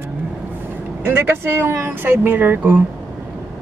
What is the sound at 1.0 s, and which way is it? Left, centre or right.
Speech, right.